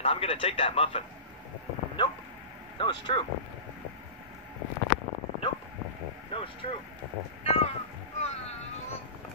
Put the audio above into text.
And I'm gonna take that muffin. Nope. No, it's true. Nope. No, it's true.